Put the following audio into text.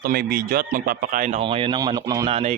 To may video at magpapakain ako ngayon ng manok ng nanay.